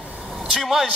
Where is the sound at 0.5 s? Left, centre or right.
Centre.